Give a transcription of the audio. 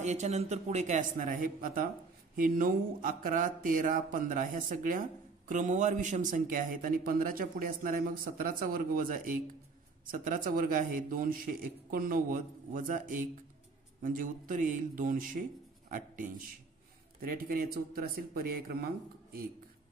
याच्यानंतर पुढे काय असणार आहे? आता हे 9, 11, 13, 15 ह्या सगळ्या क्रमवार विषम संख्या आहेत आणि 15च्या पुढे असणार आहे मग 17चा वर्ग वजा 1, 17चा वर्ग आहे 289 वजा 1 म्हणजे उत्तर येईल 288. तर या ठिकाणी याचं उत्तर असेल पर्याय क्रमांक 1.